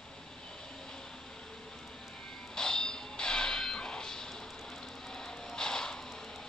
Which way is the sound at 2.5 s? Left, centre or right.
Centre.